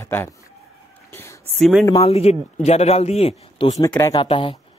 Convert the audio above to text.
रहता है। सीमेंट मान लीजिए ज़्यादा डाल दिए तो उसमें क्रैक आता है।